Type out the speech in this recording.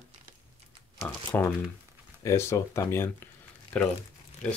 Con esto también. Pero